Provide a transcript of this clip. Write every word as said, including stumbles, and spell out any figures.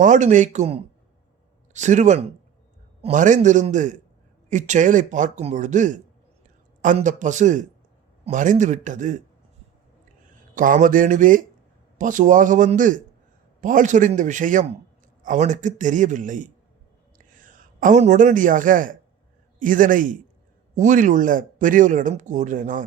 மாடு மேய்க்கும் சிறுவன் மறைந்திருந்து இச்செயலை பார்க்கும் பொழுது அந்த பசு மறைந்து விட்டது. காமதேனுவே பசுவாக வந்து பால் சொரிந்த விஷயம் அவனுக்கு தெரியவில்லை. அவன் உடனடியாக இதனை ஊரில் உள்ள பெரியவர்களிடம் கூறினான்.